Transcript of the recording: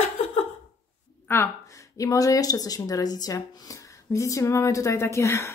A, i może jeszcze coś mi doradzicie. Widzicie, my mamy tutaj takie